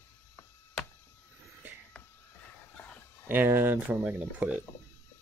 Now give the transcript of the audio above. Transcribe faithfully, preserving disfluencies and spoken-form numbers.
And where am I gonna put it?